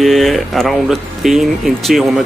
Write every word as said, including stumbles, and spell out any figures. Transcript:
ये अराउंड तीन इंची होना।